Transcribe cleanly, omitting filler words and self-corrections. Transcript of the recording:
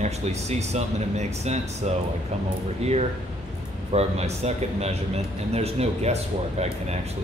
Actually see something that makes sense, so I come over here for my second measurement, and there's no guesswork. I can actually